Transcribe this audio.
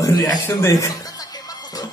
Reaction देख।